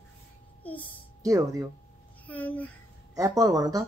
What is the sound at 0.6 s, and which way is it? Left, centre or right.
Speech, centre.